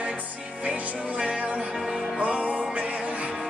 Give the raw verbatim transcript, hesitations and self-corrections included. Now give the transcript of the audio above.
Sexy facial hair. Oh man.